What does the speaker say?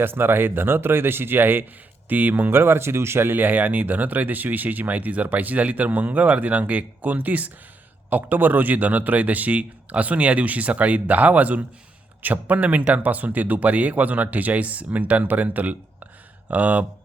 असणार आहे. धनत्रयोदशी जी आहे ती मंगळवारच्या दिवशी आलेली आहे आणि धनत्रयोदशीविषयीची माहिती जर पाहायची झाली तर मंगळवार दिनांक 29 ऑक्टोबर रोजी धनत्रयोदशी असून या दिवशी सकाळी 10 वाजून 56 मिनिटांपासून ते दुपारी 1 वाजून 48 मिनिटांपर्यंत.